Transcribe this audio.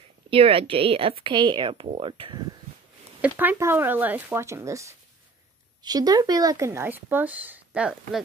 You're at JFK Airport. If Pine Power LA is watching this, should there be like a nice bus that like